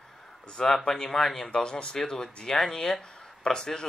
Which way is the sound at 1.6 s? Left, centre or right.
Left.